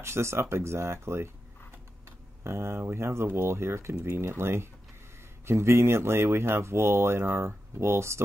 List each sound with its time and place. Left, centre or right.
0.0 s speech: right